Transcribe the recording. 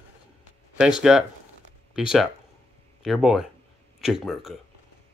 Thanks, guys. Peace out. Your boy, Jake Murica.